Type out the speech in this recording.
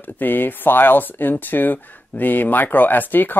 The files into the micro SD card.